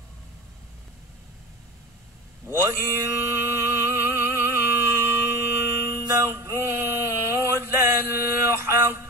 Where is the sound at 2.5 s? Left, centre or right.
Right.